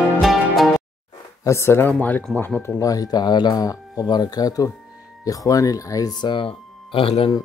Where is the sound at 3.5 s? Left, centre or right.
Left.